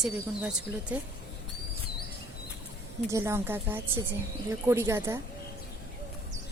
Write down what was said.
বেগুন গাছগুলোতে যে লঙ্কা গাছ, যে এগুলো কড়ি গাঁদা।